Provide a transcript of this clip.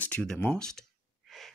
You the most.